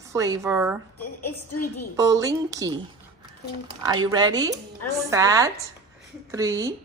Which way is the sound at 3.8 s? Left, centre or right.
Centre.